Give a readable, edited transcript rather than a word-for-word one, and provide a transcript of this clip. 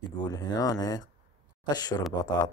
يقول هنا قشر البطاطا.